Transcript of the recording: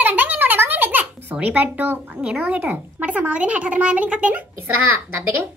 දැන් එන්න ඕනේ, මං එන්නෙත් නෑ. සෝරි පැට්ටෝ, මං එනවා හෙට. මට සමාව දෙන්න 64 මායම් වලින් එකක් දෙන්න. ඉස්සරහා දත් දෙකෙන්.